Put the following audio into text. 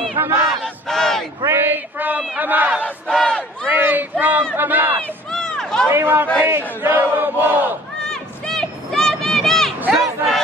Hamas! Free from Hamas! Free from Hamas! We want peace, no war! 5, 6, 7, 8.